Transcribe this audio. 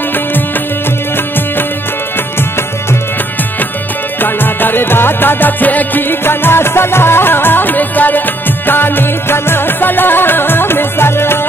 کنا درد آتا دا ٹیکی کنا سلام سر، کانی کنا سلام سر۔